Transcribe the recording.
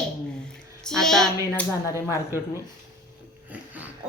आता आम्ही ना जाणार आहे मार्केटला.